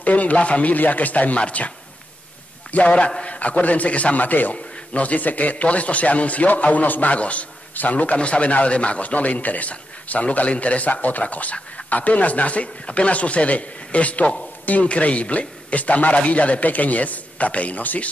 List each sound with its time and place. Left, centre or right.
0.0 s a man's voice: left
2.7 s a man's voice: left